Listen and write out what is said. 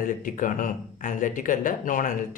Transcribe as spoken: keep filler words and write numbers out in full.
Analytic ആണ്. Analytic അല്ല, non analytic.